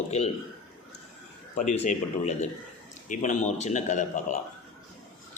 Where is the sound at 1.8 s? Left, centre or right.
Left.